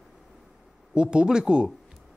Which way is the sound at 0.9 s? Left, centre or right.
Centre.